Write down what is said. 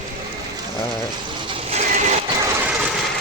আর।